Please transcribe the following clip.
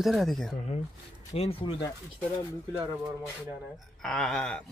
Ko'taradi ekan. Eng fulidan ikkitadan lyuklari bor mashinani.